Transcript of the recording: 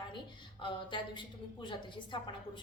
आणि त्या दिवशी तुम्ही पूजा त्याची स्थापना करू शकता.